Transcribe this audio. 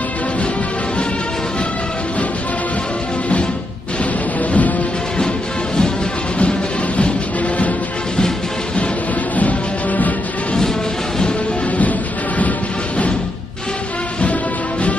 (no speech)